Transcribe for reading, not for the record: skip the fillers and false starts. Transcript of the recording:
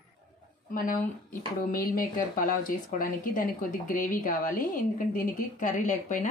మనం ఇప్పుడు meal maker pulao చేసుకోవడానికి దానికి కొద్ది గ్రేవీ కావాలి, ఎందుకంటే దీనికి కర్రీ లేకపోయినా.